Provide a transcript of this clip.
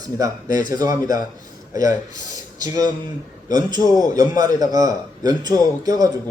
네, 죄송합니다. 야, 지금 연초 연말에다가 연초 껴가지고.